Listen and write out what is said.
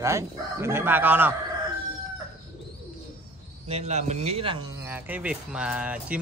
Đấy, mình thấy ba con không? Nên là mình nghĩ rằng cái việc mà chim.